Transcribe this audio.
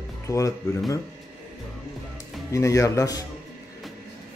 Tuvalet bölümü. Yine yerler.